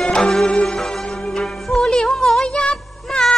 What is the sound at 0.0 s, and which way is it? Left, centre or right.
Music, centre.